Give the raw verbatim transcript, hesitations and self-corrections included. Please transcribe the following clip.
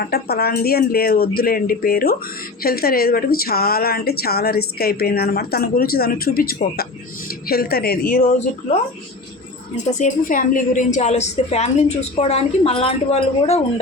పలాంది అని లేదు, వద్దులేండి పేరు. హెల్త్ అనేది మటుకు చాలా అంటే చాలా రిస్క్ అయిపోయింది అనమాట. తన గురించి తను చూపించుకోక హెల్త్ అనేది ఈ రోజుట్లో ఎంతసేపు ఫ్యామిలీ గురించి ఆలోచిస్తే ఫ్యామిలీని చూసుకోవడానికి మనలాంటి వాళ్ళు కూడా ఉండాలి.